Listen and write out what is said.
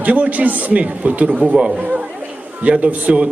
Дівочий сміх потурбував. Я до всього.